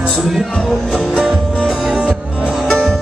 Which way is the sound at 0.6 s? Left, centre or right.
Centre.